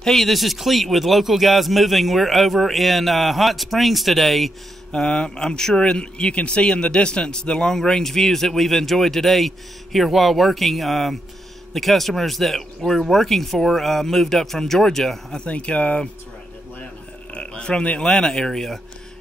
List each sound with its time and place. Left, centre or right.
0.0 s speech: centre
4.9 s a man's voice: centre
15.4 s speech: left
17.3 s a man's voice: centre